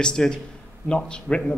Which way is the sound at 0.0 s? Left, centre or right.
Centre.